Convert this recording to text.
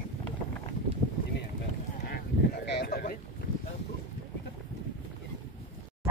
Ini ya, Mbak. Ketok, Pak.